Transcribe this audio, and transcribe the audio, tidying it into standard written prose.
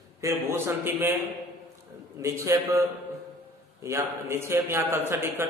फिर भूसंधि में निक्षेप या तलछट।